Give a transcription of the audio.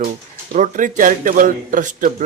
Rotary charitable trust.